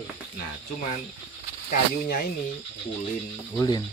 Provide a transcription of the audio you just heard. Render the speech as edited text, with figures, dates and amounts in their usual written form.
Nah, cuman kayunya ini ulin. Ulin.